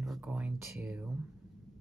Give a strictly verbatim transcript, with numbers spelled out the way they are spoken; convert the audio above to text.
We're going to